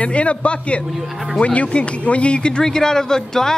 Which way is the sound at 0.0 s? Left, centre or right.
Left.